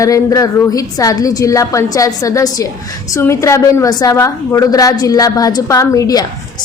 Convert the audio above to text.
નરેન્દ્ર રોહિત, સાધલી જિલ્લા પંચાયત સદસ્ય સુમિત્રાબેન વસાવા, વડોદરા જિલ્લા ભાજપા મીડિયા.